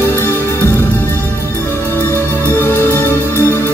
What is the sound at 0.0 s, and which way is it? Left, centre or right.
Music, left.